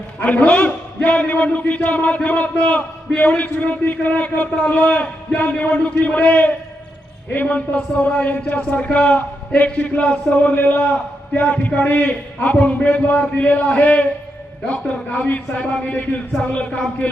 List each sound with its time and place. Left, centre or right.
0.2 s a man's voice: centre